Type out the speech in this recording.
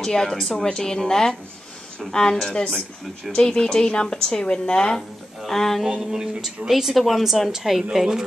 Video that's already in there, and there's DVD number 2 in there, and these are the ones I'm taping.